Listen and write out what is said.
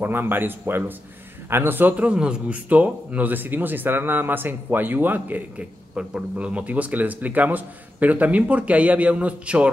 Forman varios pueblos. A nosotros nos gustó, nos decidimos instalar nada más en Juayúa, que por los motivos que les explicamos, pero también porque ahí había unos